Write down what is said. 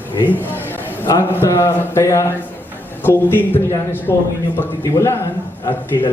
Okay? At kaya kung Team Trillanes po ang inyong pagtitiwalaan at kilala